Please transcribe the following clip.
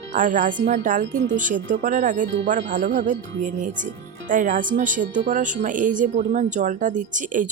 আর রাজমার ডাল কিন্তু সেদ্ধ করার আগে দুবার ভালোভাবে ধুয়ে নিয়েছি। তাই রাজমা সেদ্ধ করার সময় এই যে পরিমাণ জলটা দিচ্ছি, এই